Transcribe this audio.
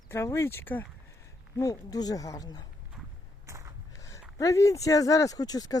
Травичка. Ну, дуже гарно. Провінція, зараз хочу сказати.